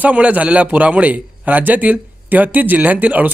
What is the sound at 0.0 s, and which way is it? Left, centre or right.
Speech, right.